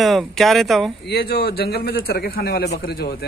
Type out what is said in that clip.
क्या रहता वो? ये जो जंगल में जो चरके खाने वाले बकरे जो होते हैं।